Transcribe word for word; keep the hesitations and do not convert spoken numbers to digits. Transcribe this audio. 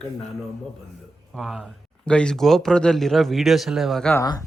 ನಾನು ಅಮ್ಮ ಬಂದು. ಗೈಸ್, ಗೋಪುರದಲ್ಲಿರೋ ವೀಡಿಯೋಸ್ ಎಲ್ಲ ಇವಾಗ.